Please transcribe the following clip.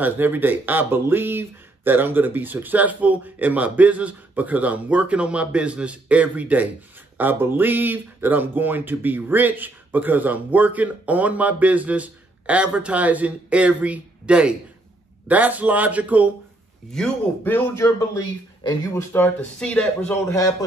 Every day. I believe that I'm going to be successful in my business because I'm working on my business every day. I believe that I'm going to be rich because I'm working on my business, advertising every day. That's logical. You will build your belief and you will start to see that result happen.